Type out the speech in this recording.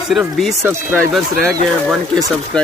सिर्फ 20 सब्सक्राइबर्स रह गए हैं 1K subscriber.